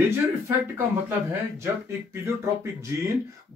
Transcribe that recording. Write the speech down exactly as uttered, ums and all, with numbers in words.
Major effect का मतलब है जब एक प्लियोट्रोपिक जीन।